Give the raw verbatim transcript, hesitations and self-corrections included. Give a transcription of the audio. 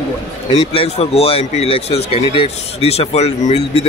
Any plans for Goa M P elections? Candidates reshuffled will be.